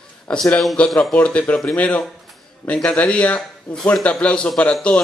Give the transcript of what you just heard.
Hacer algún que otro aporte, pero primero me encantaría un fuerte aplauso para todos.